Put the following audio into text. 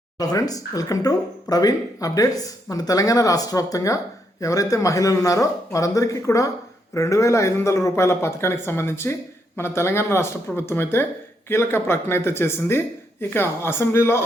Hello friends, welcome to Praveen updates. మన తెలంగాణ రాష్ట్ర వ్యాప్తంగా ఎవరైతే మహిళలు ఉన్నారో వారందరికీ కూడా 2500 రూపాయల పథకానికి సంబంధించి మన తెలంగాణ రాష్ట్ర ప్రభుత్వం అయితే కీలక ప్రకటన అయితే చేసింది. ఇక అసెంబ్లీలో.